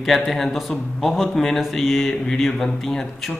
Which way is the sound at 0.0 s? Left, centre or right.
Centre.